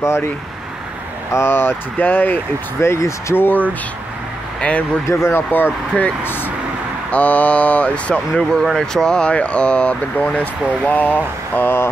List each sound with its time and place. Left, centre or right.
0.0 s speech: left
1.3 s speech: left
2.9 s speech: left
3.4 s speech: left
5.0 s speech: left
5.5 s speech: left